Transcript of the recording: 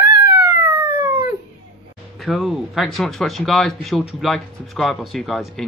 Cool. Thanks so much for watching, guys. Be sure to like and subscribe. I'll see you guys in